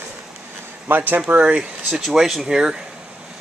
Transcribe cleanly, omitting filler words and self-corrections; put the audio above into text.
My temporary situation here.